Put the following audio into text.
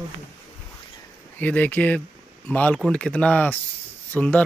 ये देखिए मालकुंड कितना सुंदर।